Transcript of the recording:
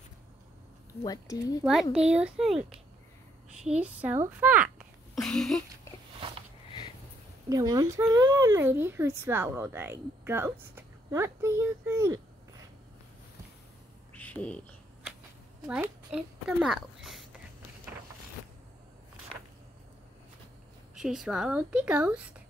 What do you think? What do you think? She's so fat. There once was an old lady who swallowed a ghost. What do you think? She liked it the most. She swallowed the ghost.